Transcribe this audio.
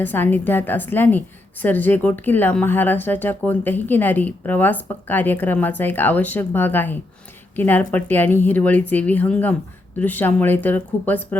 सान्निध्यात असल्याने सर्जेकोट किल्ला महाराष्ट्राच्या कोणत्याही किनारी प्रवास कार्यक्रमाचा एक आवश्यक भाग आहे. किनारपट्टी आणि हिरवळीचे विहंगम दृश्यामुळे तर खूपच.